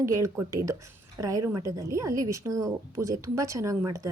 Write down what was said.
ಹೇಳ್ಕೊಟ್ಟಿದ್ದು ರಾಯರ ಮಠದಲ್ಲಿ. ಅಲ್ಲಿ ವಿಷ್ಣು ಪೂಜೆ ತುಂಬ ಚೆನ್ನಾಗಿ ಮಾಡ್ತಾರೆ.